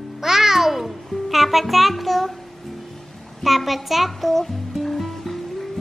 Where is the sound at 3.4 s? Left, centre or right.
Centre.